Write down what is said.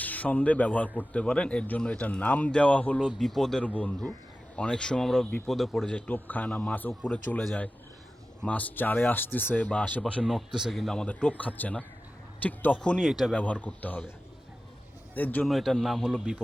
সন্দেহে ব্যবহার করতে পারেন। এর জন্য এটার নাম দেওয়া হলো বিপদের বন্ধু। অনেক সময় আমরা বিপদে পড়ে যাই, টোপ খায় না, মাছ উপরে চলে যায়, মাছ চারে আসতেছে বা আশেপাশে নড়তেছে কিন্তু আমাদের টোপ খাচ্ছে না, ঠিক তখনই এটা ব্যবহার করতে হবে। এর জন্য এটার নাম হলো বিপদ।